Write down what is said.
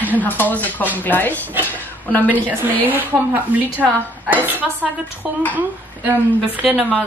Nach Hause kommen gleich. Und dann bin ich erstmal hingekommen, habe einen Liter Eiswasser getrunken. Wir frieren immer.